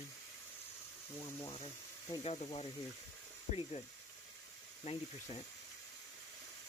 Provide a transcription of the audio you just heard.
Warm water. Thank God the water here is pretty good. 90%.